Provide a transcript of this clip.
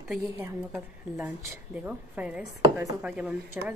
तो ये है हम लोग का लंच, देखो फ्राइड राइस। तो इसको खा के अब हम चला।